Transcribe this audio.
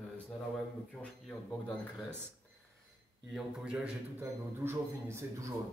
Znalazłem książki od Bogdan Kres i on powiedział, że tutaj było dużo winnicy, dużo.